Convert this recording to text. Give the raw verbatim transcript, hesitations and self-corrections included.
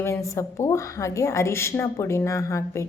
ಸೊಪ್ಪು ಹಾಗೆ ಅರಿಶಿನ ಪುಡಿನ ಹಾಕಿಬಿಟ್ಟು.